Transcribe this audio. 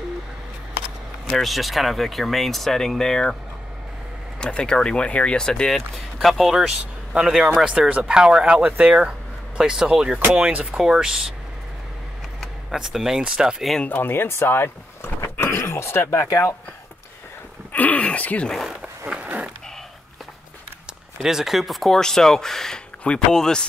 There's just kind of like your main setting there. I think I already went here. Yes, I did. Cup holders under the armrest. There's a power outlet there. Place to hold your coins, of course. That's the main stuff in on the inside. We'll step back out. Excuse me. It is a coupe, of course, so we pull this